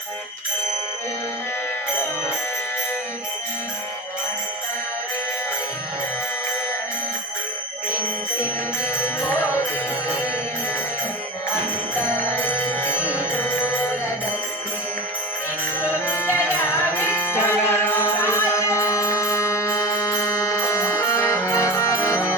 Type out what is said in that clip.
ಹಿಂತಿರುಗಿ ಹೋಗಿ ಅಂತರಿಸಿ ದೂರದಲ್ಲಿ.